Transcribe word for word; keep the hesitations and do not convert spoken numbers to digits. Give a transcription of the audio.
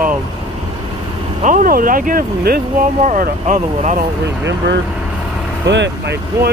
Um, I don't know, did I get it from this Walmart or the other one? I don't remember. But my point.